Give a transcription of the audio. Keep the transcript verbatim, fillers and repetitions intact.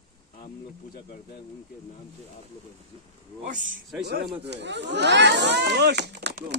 हम लोग पूजा करते हैं, उनके नाम से आप लोग सही सलामत रहे। तो।